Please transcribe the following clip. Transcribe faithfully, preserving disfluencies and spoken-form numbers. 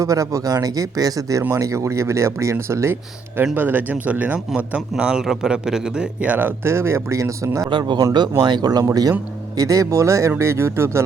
பரப்பு காணிக்கு பேசி தீர்மானிக்கக்கூடிய விலை அப்படின்னு சொல்லி எண்பது லட்சம் சொல்லினோம். மொத்தம் நாலரை பரப்பு இருக்குது. யாராவது தேவை அப்படின்னு சொன்னால் தொடர்பு கொண்டு வாங்கிக்கொள்ள முடியும். இதே போல் என்னுடைய யூடியூப்.